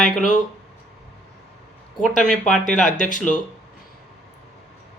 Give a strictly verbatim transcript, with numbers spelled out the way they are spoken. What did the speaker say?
నాయకులు, కూటమి పార్టీల అధ్యక్షులు.